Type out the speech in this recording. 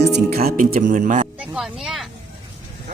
สินค้าเป็นจำนวนมาก แต่ก่อนเนี่ย